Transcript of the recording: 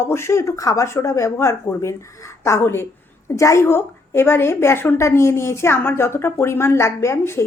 অবশ্যই একটু খাবার সোডা ব্যবহার করবেন তাহলে। যাই হোক, এবারে বেসনটা নিয়ে নিয়েছি, আমার যতটা পরিমাণ লাগবে আমি সেই।